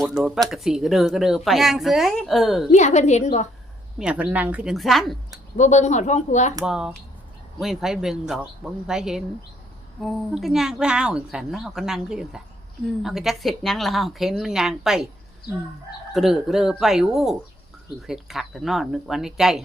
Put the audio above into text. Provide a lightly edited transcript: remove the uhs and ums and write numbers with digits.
ดโดดไปก็สี่กระเดอกระเดอไป ย่างเสย เออ เมียเพิ่นเห็นบ่ เมียเพิ่นนั่งคือจังซั่น บ่เบิ่งหอดท้องผัว บ่บ่มีไผเบิ่งดอกบ่มีไผเห็น โอ้ มันก็ย่างไปหาเฮาจังซั่นเนาะเฮาก็นั่งคือจังซั่น เฮาก็จักเฮ็ดหยังแล้วเฮาเห็นมันย่างไป กระเดอกระเดอไปอู้คือเฮ็ดคักแต่นอนนึกว่าในใจ